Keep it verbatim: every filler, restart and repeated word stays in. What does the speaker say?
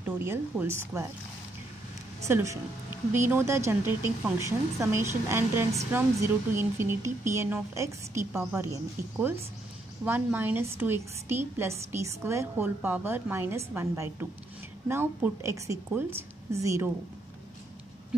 Factorial whole square. Solution. We know the generating function summation n runs from zero to infinity pn of x t power n equals one minus two x t plus t square whole power minus one by two. Now put x equals zero.